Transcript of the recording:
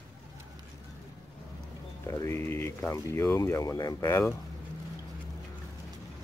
Dari kambium yang menempel.